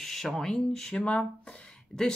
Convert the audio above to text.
Shine, shimmer. This